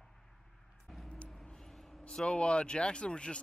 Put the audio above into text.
So Jackson was just